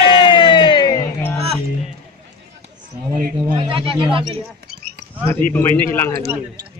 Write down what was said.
Tadi pemainnya hilang hari ini.